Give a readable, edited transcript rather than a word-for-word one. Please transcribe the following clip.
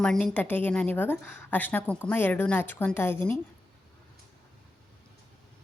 ಮಣ್ಣಿನ ತಟ್ಟೆಗೆ ನಾನಿವಾಗ ಅರಿಶಿನ ಕುಂಕುಮ ಎರಡೂ ಹಚ್ಕೊತಾ ಇದ್ದೀನಿ.